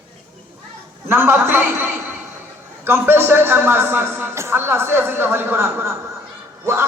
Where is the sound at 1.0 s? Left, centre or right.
Right.